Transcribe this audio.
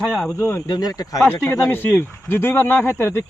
খায়া বুঝুন। দেউনি একটা খাই। 5 টাকা দামি চিপস যদি দুইবার না খাইতে পারে।